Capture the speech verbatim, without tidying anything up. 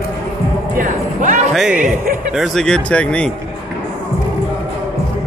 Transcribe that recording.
Yeah. Wow. Hey, there's a good technique.